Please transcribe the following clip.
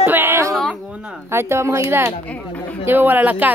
Ahí te vamos a ayudar. Llevo a la cara.